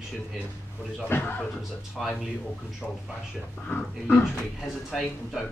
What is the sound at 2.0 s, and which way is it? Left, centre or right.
Speech, centre.